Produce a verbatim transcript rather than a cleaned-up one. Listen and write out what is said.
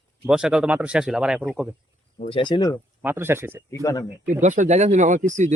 বর্ষাকাল তো মাত্র শেষ হইল, আবার এখন কবে? ও শেষ হলো? মাত্র শেষ হয়েছে। কি করেন আপনি? দশটা জায়গা ছিল আমার কিছুই।